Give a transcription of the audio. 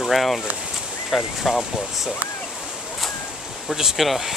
Around or try to trample us. So we're just gonna